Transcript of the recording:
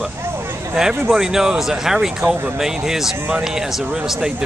Now, everybody knows that Harry Kolber made his money as a real estate